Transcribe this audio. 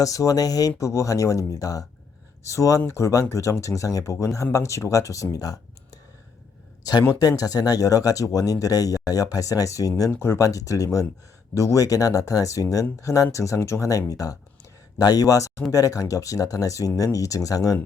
수원의 해인부부 한의원입니다. 수원 골반교정 증상 회복은 한방치료가 좋습니다. 잘못된 자세나 여러가지 원인들에 의하여 발생할 수 있는 골반 뒤틀림은 누구에게나 나타날 수 있는 흔한 증상 중 하나입니다. 나이와 성별에 관계없이 나타날 수 있는 이 증상은